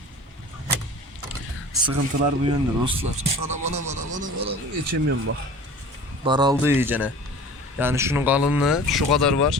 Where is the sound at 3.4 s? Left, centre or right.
Right.